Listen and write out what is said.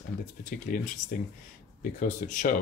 And it's particularly interesting because it shows